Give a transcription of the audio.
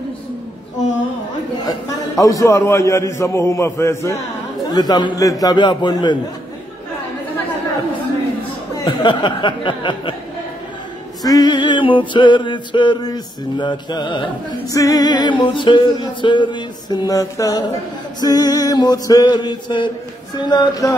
Oh, okay. Ausi wa re wa nyadisa mo Home Affairs, le tla be appointment. Se mo tshwere tshwere senatla, se mo tshwere tshwere senatla, se mo tshwere tshwere senatla.